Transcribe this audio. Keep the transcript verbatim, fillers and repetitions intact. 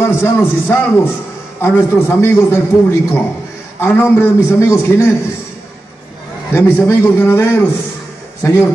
Sanos y salvos a nuestros amigos del público. A nombre de mis amigos jinetes, de mis amigos ganaderos, señor.